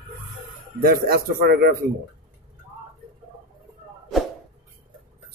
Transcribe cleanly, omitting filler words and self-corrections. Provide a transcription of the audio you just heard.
That's astrophotography mode.